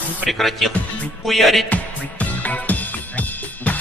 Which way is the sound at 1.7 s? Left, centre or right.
Left.